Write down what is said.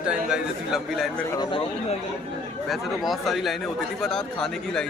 Time guys इतनी लंबी line में खड़ा हुआ हूँ। वैसे तो बहुत सारी लाइनें होती थी, बट आज खाने की लाइन।